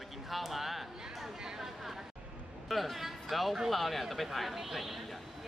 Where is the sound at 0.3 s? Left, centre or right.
Centre.